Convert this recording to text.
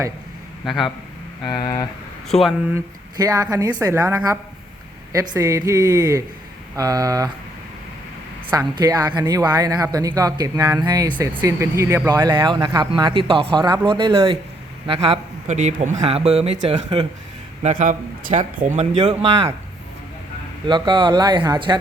นะครับ ส่วน KR คันนี้เสร็จแล้วนะครับ FC ที่ สั่ง KR คันนี้ไว้นะครับ ตอนนี้ก็เก็บงานให้เสร็จสิ้นเป็นที่เรียบร้อยแล้วนะครับ มาติดต่อขอรับรถได้เลยนะครับ พอดีผมหาเบอร์ไม่เจอ นะครับ แชทผมมันเยอะมาก แล้วก็ไล่หาแชท